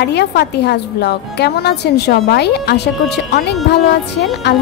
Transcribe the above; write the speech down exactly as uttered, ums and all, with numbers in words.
মারিয়া ফাতিহাস blog. কেমন আছেন সবাই? আশা করছি অনেক ভালো আছেন।